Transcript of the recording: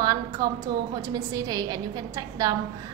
Come to Ho Chi Minh City and you can take them.